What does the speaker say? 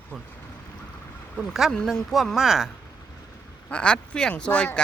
พุ้น พุ้นคันหนึ่งพวมมา มาอัดเฟียงซอยกัน